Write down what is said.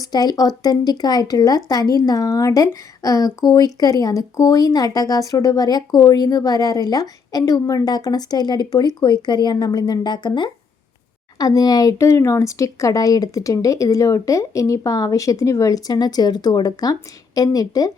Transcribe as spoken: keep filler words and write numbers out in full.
Style authentic ആയിട്ടുള്ള തനി നാടൻ കോഴിക്കറിയാണ്. കോഴി നാട്ടാ കാസർഗോഡ് പറയുക, കോഴി എന്ന് പറയാറില്ല. എന്റെ ഉമ്മ ഉണ്ടാക്കുന്ന സ്റ്റൈൽ അടിപൊളി കോഴിക്കറിയാണ് നമ്മളിന്ന് ഉണ്ടാക്കുന്നത്. അതിനായിട്ട് ഒരു നോൺ സ്റ്റിക്ക് കടായി എടുത്തിട്ടുണ്ട്. ഇതിലോട്ട് ഇനിയിപ്പോൾ ആവശ്യത്തിന് വെളിച്ചെണ്ണ ചേർത്ത് കൊടുക്കാം. എന്നിട്ട്.